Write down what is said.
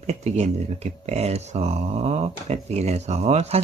빼뜨기 했는데 이렇게 빼서 빼뜨기를 해서.